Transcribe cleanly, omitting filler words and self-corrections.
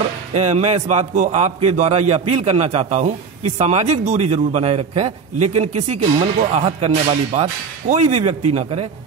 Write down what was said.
मैं इस बात को आपके द्वारा ये अपील करना चाहता हूं कि सामाजिक दूरी जरूर बनाए रखें, लेकिन किसी के मन को आहत करने वाली बात कोई भी व्यक्ति ना करे।